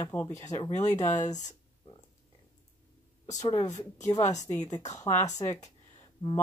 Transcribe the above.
Because it really does sort of give us the classic